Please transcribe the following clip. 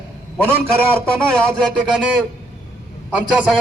म्हणून खऱ्या अर्थानं आज या ठिकाणी आमच्या सगळ्या.